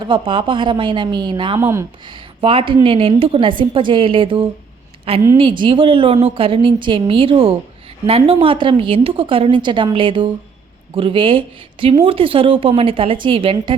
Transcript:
సర్వ పాపహరమైన మీ నామం వాటిని నేనెందుకు నశింపజేయలేదు? అన్ని జీవులలోనూ కరుణించే మీరు నన్ను మాత్రం ఎందుకు కరుణించడం లేదు? గురువే, త్రిమూర్తి స్వరూపమని తలచి వెంటనే.